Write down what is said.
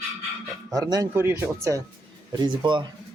Гарненько ріже, оце різьба.